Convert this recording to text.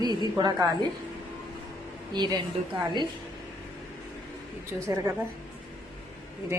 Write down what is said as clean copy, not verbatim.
ఇది కూడా ఖాళీ, ఈ రెండు ఖాళీ. ఇది చూసారు కదా, ఇది.